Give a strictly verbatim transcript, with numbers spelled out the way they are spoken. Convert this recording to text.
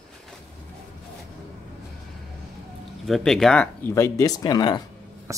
E vai pegar e vai despenar as